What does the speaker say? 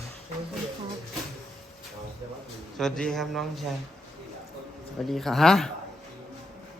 สวัสดีครับน้องชาย สวัสดีค่ะฮะ